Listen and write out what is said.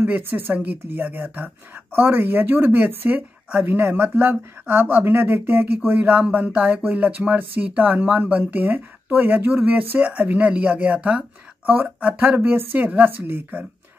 वेद से संगीत लिया गया था। और यजुर्वेद से अभिनय, मतलब आप अभिनय देखते हैं कि कोई राम बनता है, कोई लक्ष्मण, सीता, हनुमान बनते हैं, तो यजुर्वेद से अभिनय लिया गया था। और अथर्ववेद से रस लेकर।